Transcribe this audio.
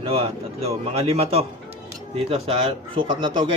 Dalawa, tatlo, mga lima to. Dito sa sukat na to, guys.